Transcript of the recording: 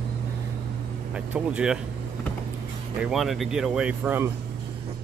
I told you they wanted to get away from